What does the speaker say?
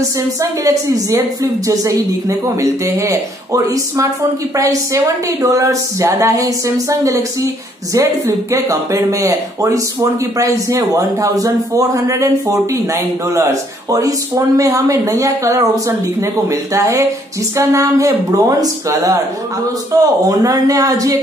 Samsung Galaxy Z Flip जैसे ही दिखने को मिलते हैं। और इस स्मार्टफोन की प्राइस $70 ज्यादा है सैमसंग गैलेक्सी Z Flip के कंपेयर में। और इस फोन की प्राइस है $1449। और इस फोन में हमें नया कलर ऑप्शन दिखने को मिलता है जिसका नाम है ब्रॉन्ज कलर। दोस्तों, ओनर ने आज ये